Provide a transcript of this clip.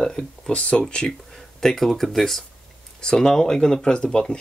It was so cheap. Take a look at this. So now I'm gonna press the button.